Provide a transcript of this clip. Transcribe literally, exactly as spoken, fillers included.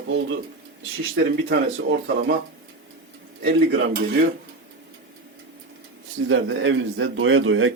Oldu. Şişlerin bir tanesi ortalama elli gram geliyor. Sizler de evinizde doya doya.